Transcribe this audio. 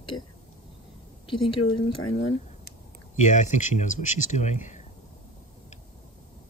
Do you think it'll even find one? Yeah, I think she knows what she's doing.